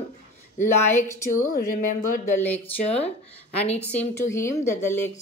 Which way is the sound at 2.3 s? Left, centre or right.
Centre.